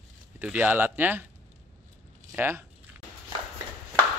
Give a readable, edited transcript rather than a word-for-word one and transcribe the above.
Itu dia alatnya ya.